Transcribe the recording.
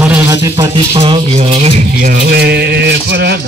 Porona tipa-tipa, yawe, yawe, porona.